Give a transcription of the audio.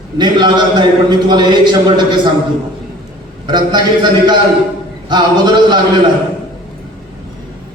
Name लागत नाही, पण मी तुम्हाला 100% सांगतो, रत्नागिरीचा निकाल हा अगोदरच लागलेला आहे.